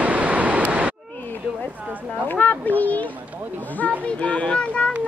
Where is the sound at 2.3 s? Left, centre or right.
Left.